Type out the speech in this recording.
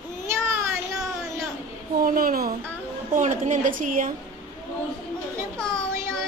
ഓണാണോ? അപ്പൊ ഓണത്തിന് എന്താ ചെയ്യാ?